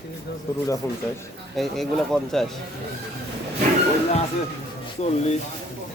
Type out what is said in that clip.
সরুটা 50। এগুলো 50। ওইটা আছে 40।